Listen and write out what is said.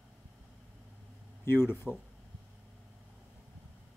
Beautiful.